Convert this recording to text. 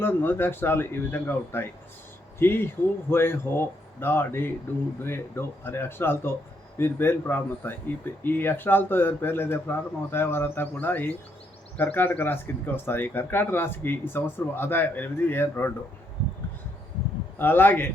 మొదటి అక్షరాలు ఈ విధంగా ఉంటాయి. He, who, హోయ్, హో, డా, D, do, day, do అనే అక్షరాలతో వీరి పేర్లు ప్రారంభమవుతాయి. ఈ అక్షరాలతో ఎవరి పేర్లు అయితే ప్రారంభమవుతాయో వారంతా కూడా ఈ కర్కాటక రాశి కిందకి వస్తారు. ఈ కర్కాటక రాశికి ఈ సంవత్సరం ఆదాయం 8, వ్యయం 2. అలాగే.